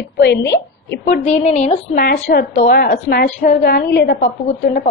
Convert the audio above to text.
పోయింది. ఇప్పుడు దీన్ని నేను స్మాషర్ కానీ లేదా పప్పు గుత్తుండే.